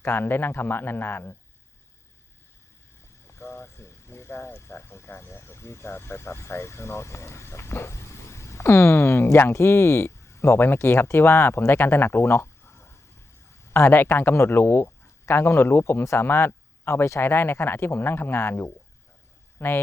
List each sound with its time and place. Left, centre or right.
0.0 s speech: left
3.2 s speech: left